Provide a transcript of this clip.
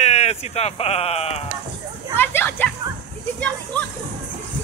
Sitapa.